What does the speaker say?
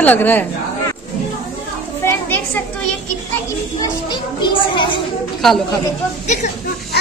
लग रहा है। फ्रेंड देख सकते हो ये कितना इंटरेस्टिंग पीस है। खा लो खा लो। देखो।